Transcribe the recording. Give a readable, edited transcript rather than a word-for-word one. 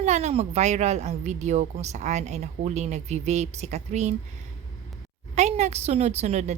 Mula nang mag-viral ang video kung saan ay nahuling nag-vape si Kathryn, ay nagsunod-sunod na.